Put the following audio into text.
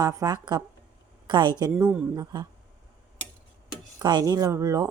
ฟักกับ ไก่จะนุ่มนะคะ ไก่นี่เราเลาะ